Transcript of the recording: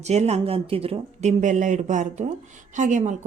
ಅಜ್ಜಿಯೆಲ್ಲ ಹಂಗೆ ಅಂತಿದ್ರು, ದಿಂಬೆಲ್ಲ ಇಡಬಾರ್ದು, ಹಾಗೆ.